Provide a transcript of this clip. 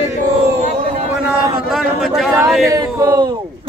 अपना वतन बचाने को।